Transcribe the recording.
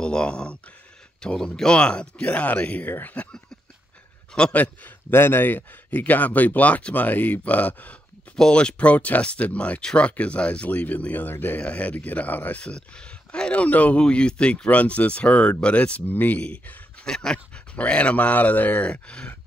Along. Told him, go on, get out of here. Then he blocked my, Polish protested my truck as I was leaving the other day. I had to get out. I said, I don't know who you think runs this herd, but it's me. I ran him out of there.